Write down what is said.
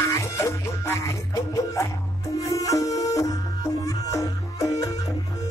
(no speech)